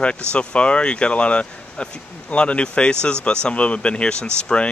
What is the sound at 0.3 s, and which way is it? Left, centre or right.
Speech, left.